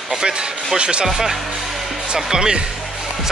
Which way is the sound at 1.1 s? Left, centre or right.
Centre.